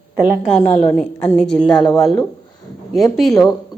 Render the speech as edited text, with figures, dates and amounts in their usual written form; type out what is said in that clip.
తెలంగాణలోని అన్ని జిల్లాల వాళ్ళు, ఏపీలో.